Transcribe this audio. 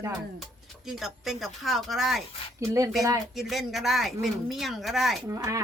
จ้ะ กินกับเป็นกับข้าวก็ได้ กินเล่นก็ได้ กินเล่นก็ได้ เป็นเมี่ยงก็ได้ อ่า